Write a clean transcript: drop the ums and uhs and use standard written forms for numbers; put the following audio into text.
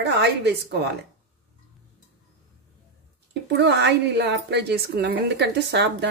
Oil వేసుకోవాలి. ఇప్పుడు oil ఇలా అప్లై చేసుకుందాం, ఎందుకంటే సాబ్దానా.